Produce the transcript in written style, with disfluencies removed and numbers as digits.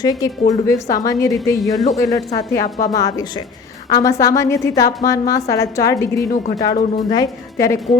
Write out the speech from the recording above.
છે કે cold wave સામાન્ય રીતે યલો એલર્ટ સાથે આપવામાં આવે છે. આમાં સામાન્યથી તાપમાનમાં 4.5 ડિગ્રીનો ઘટાડો નોંધાય ત્યારે.